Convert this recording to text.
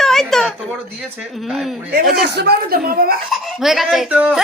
তো এত বড় দিয়েছে, গায়ে পড়ে যাচ্ছে। এবার আসতে পারবে তো মা বাবা? হয়ে গেছে। এই তো।